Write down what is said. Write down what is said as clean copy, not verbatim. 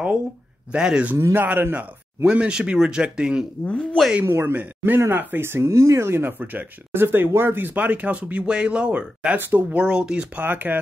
That is not enough. Women should be rejecting way more men. Men are not facing nearly enough rejection. Because if they were, these body counts would be way lower. That's the world these podcasts